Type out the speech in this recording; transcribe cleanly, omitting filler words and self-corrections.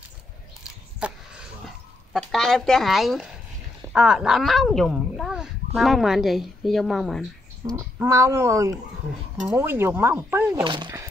តកែផ្ទះឯងអដល់ម៉ោងយំដល់ ម៉ោងប៉ុន្មានយាយវាយកម៉ោងប៉ុន្មាន? ម៉ោង1យំម៉ោង7យំ។